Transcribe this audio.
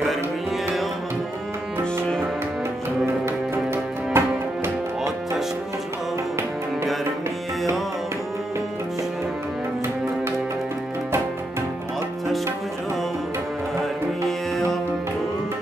گرمی آغوش کجا، آتش کجا و گرمی آغوش کجا، آتش کجا و گرمی آغوش.